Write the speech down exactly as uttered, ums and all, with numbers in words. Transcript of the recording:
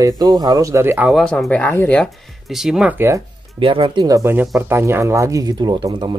Itu harus dari awal sampai akhir ya, disimak ya, biar nanti nggak banyak pertanyaan lagi gitu loh teman-teman.